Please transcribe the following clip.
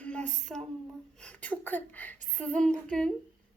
Nasıl mı? Çok kararsızım bugün.